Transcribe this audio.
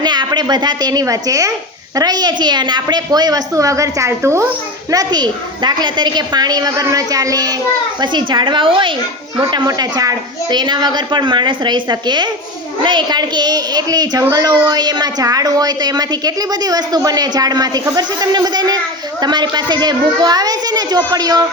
અને આપણે બધા તેની વચ્ચે રહીએ છીએ અને આપણે કોઈ વસ્તુ વગર ચાલતું નથી. દાખલા તરીકે પાણી વગર ન ચાલે. પછી ઝાડવા હોય, મોટા મોટા ઝાડ, તો એના વગર પણ માણસ રહી શકે નહીં, કારણ કે એટલી જંગલો હોય, એમાં ઝાડ હોય, તો એમાંથી કેટલી બધી વસ્તુ બને ઝાડમાંથી, ખબર છે તમને બધાને? તમારી પાસે જે બુકો આવે છે ને, ચોપડીઓ.